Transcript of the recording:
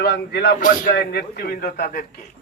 এবং জেলা পর্যায়ের নেতৃবৃন্দ তাদেরকে।